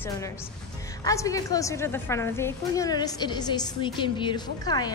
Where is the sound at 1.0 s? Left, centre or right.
Centre.